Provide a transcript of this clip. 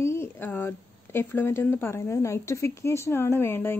Effluent എന്ന് പറയുന്നത് nitrification ആണ് വേണ്ടത്.